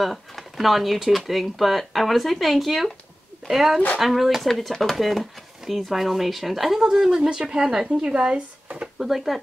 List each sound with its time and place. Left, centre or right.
0.0 s speech: centre
6.8 s speech: centre
8.9 s speech: centre